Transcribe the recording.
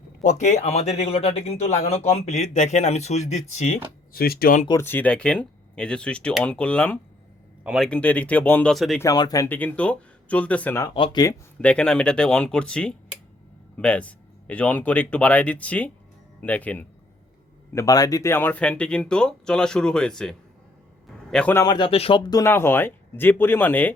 ওকে, আমাদের রেগুলেটরটা কিন্তু লাগানো কমপ্লিট। দেখেন আমি সুইচ দিচ্ছি, সুইচটি অন করছি। দেখেন এই যে সুইচটি অন করলাম, আমার কিন্তু এদিক থেকে বন্ধ আছে দেখে আমার ফ্যানটি কিন্তু চলতেছে না। ওকে, দেখেন আমি এটাতে অন করছি, ব্যাস এই যে অন করে একটু বাড়ায় দিচ্ছি। দেখেন বাড়ায় দিতে আমার ফ্যানটি কিন্তু চলা শুরু হয়েছে। এখন আমার যাতে শব্দ না হয়, যে পরিমাণে।